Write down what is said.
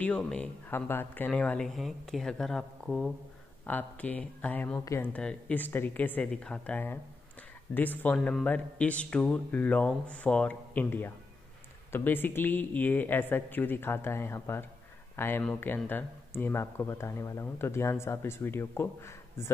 Video में हम बात करने वाले हैं कि अगर आपको आपके IMO के अंदर इस तरीके से दिखाता है this phone number is too long for India, तो बेसिकली ये ऐसा क्यों दिखाता है यहाँ पर IMO के अंदर, ये मैं आपको बताने वाला हूँ। तो ध्यान से आप इस वीडियो को।